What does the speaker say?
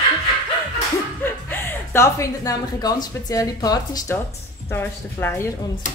Da findet nämlich eine ganz spezielle Party statt. Da ist der Flyer und